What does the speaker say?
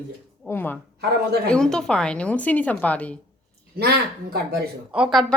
ওমা। হারা মধ্যে খাই। এউন তো ফাইন, এউন চিনি পারি। না, কাটবারি সব। ও কাটবা।